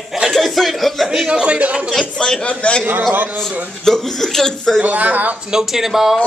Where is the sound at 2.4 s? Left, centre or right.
Left.